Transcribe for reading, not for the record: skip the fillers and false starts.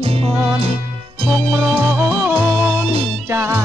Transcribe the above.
คร คงร้อนใจ